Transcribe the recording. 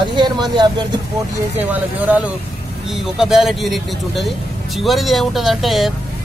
15 మంది అభ్యర్థులు పోటీ చేసే వాళ్ళ వివరాలు ఈ ఒక బ్యాలెట్ యూనిట్ నుంచి ఉంటుంది. చివరిది ఏముంటుందంటే